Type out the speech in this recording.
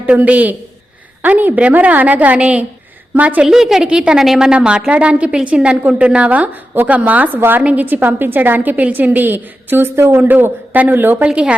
ఉంది అని భ్రమర అనగానే, మా చెల్లి ఇక్కడికి తననేమన్నా మాట్లాడడానికి పిలిచిందనుకుంటున్నావా? ఒక మాస్ వార్నింగ్ ఇచ్చి పంపించడానికి పిలిచింది. చూస్తూ ఉండు, తను లోపలికి.